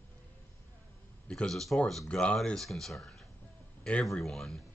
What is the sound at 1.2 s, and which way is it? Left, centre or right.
Speech, centre.